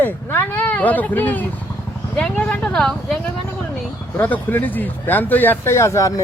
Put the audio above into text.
না নে। তোরা তো খুলে নিয়েছিস। জাঙ্গিয়া প্যান্টটা দাও, জাঙ্গিয়া প্যান্টটা করে নেই। তোরা তো খুলে নিয়েছিস, প্যান্ট তো একটাই আছে আর নেই।